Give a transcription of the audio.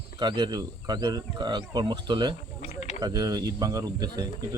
কাজের কর্মস্থলে কাজের ইট ভাঙার উদ্দেশ্যে, কিন্তু।